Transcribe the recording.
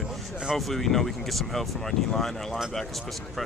And hopefully, we can get some help from our D-line, our linebackers, put some pressure.